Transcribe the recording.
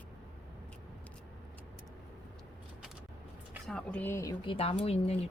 자, 우리 여기 나무 있는